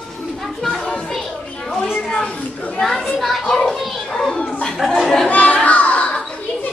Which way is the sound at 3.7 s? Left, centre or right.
Centre.